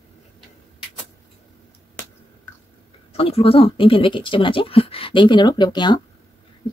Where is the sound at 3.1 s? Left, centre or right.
Left.